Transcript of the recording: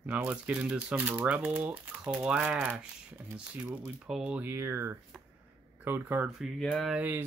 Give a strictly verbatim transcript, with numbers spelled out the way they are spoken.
Now let's get into some Rebel Clash and see what we pull here. Code card for you guys.